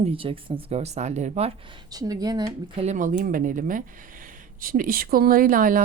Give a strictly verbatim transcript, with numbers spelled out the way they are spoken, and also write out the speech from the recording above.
Diyeceksiniz, görselleri var. Şimdi gene bir kalem alayım ben elime. Şimdi iş konularıyla alakalı.